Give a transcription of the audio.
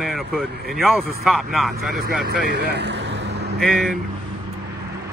Banana pudding, and y'all's is top notch. I just got to tell you that. And